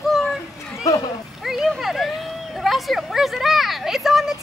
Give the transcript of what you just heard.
Floor. Where are you headed? The restroom. Where's it at? It's on the